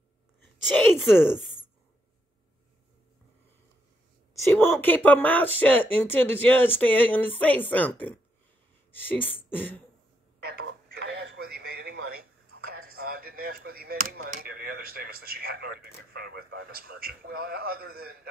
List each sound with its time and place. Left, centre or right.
0.7 s speech: centre
4.4 s speech: centre
10.4 s a sound: right
14.4 s speech: right